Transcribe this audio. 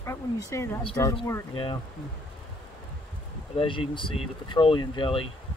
Right when you say that, it doesn't work. Yeah. But as you can see, the petroleum jelly